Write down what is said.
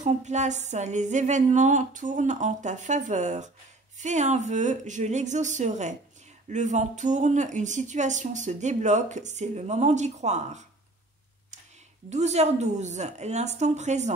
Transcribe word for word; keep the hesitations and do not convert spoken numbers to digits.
En place, les événements tournent en ta faveur. Fais un vœu, je l'exaucerai. Le vent tourne, une situation se débloque, c'est le moment d'y croire. douze heures douze, l'instant présent.